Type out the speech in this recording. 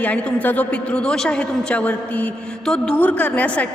आणि तुमचा जो पितृदोष आहे तुमच्यावरती तो दूर करण्यासाठी.